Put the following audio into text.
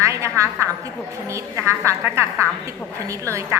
นะคะ 36 ชนิดนะคะ สารสกัด 36 ชนิดเลยจาก